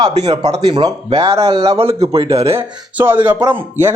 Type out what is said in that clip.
அப்படிங்கிற படத்தின் மூலம் வேற லெவலுக்கு போயிட்டாரு. ஸோ அதுக்கப்புறம்.